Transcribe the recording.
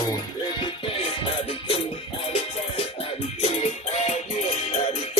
Every day, I be cool all the time. I be cool all year. I be